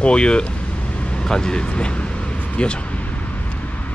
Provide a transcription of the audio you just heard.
こういう感じでですね。よいしょ。